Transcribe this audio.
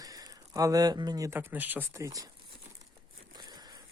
Але мені так не щастить.